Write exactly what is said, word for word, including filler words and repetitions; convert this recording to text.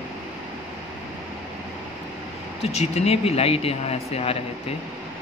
तो जितने भी लाइट यहाँ ऐसे आ रहे थे।